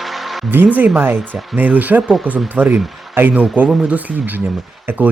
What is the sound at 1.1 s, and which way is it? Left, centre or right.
Speech, centre.